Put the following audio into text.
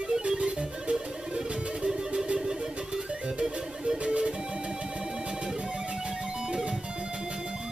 (no speech)